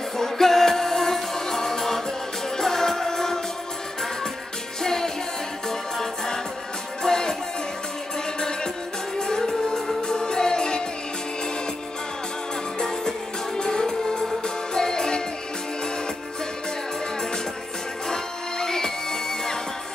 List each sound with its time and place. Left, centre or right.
0.2 s music: centre
4.8 s music: centre
9.2 s music: centre
12.7 s music: centre
18.0 s music: centre